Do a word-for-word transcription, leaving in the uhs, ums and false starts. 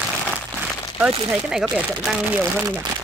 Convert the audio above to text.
Ơ, chị thấy cái này có vẻ chậm tăng nhiều hơn nhỉ?